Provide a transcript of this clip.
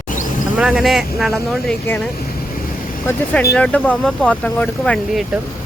നമ്മളങ്ങനെ നടന്നുകൊണ്ടിരിക്കുകയാണ്. കുറച്ച് ഫ്രണ്ടിലോട്ട് പോകുമ്പോൾ പോത്തങ്കോടുക്ക് വണ്ടി കിട്ടും.